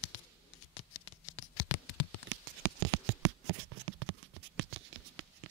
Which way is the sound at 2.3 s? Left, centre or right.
Right.